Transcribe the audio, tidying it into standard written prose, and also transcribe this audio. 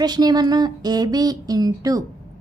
ప్రశ్న ఏమన్నా AB into.